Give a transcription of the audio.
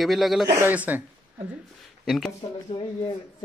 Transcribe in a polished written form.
ये भी अलग अलग प्राइस हैं। हाँ जी। इनके कलर जो है ये।